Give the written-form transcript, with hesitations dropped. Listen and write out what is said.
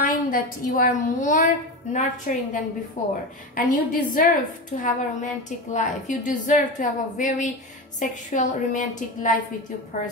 That you are more nurturing than before, and you deserve to have a romantic life. You deserve to have a very sexual romantic life with your person.